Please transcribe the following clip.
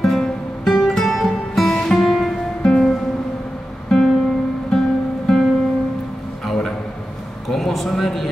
Ahora, ¿cómo sonaría?